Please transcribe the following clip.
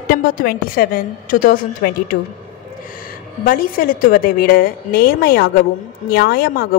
September 27, 2022. பலி செலுத்துவதை விட நேர்மையாகவும் நியாயமாகவும்.